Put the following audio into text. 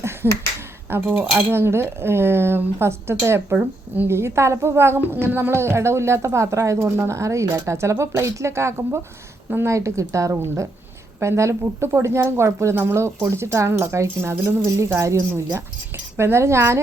അപ്പോൾ അത് അങ്ങോട്ട് ഫസ്റ്റത്തെ എപ്പോഴും ഈ തലപ്പ് ഭാഗം ഇങ്ങനെ നമ്മൾ ഇടവില്ലാത്ത പാത്രം ആയതുകൊണ്ടാണ് അറിയില്ല കേട്ടോ. ചിലപ്പോൾ പ്ലേറ്റിലൊക്കെ ആക്കുമ്പോൾ നന്നായിട്ട് കിട്ടാറുമുണ്ട്. അപ്പോൾ എന്തായാലും പുട്ട് പൊടിഞ്ഞാലും കുഴപ്പമില്ല, നമ്മൾ പൊടിച്ചിട്ടാണല്ലോ കഴിക്കുന്നത്, അതിലൊന്നും വലിയ കാര്യമൊന്നുമില്ല. അപ്പോൾ എന്തായാലും ഞാൻ